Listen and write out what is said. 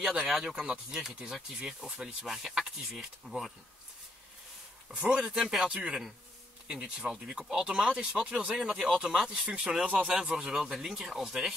Via de radio kan dat hier gedesactiveerd of weliswaar geactiveerd worden. Voor de temperaturen, in dit geval duw ik op automatisch, wat wil zeggen dat die automatisch functioneel zal zijn voor zowel de linker als de rechter.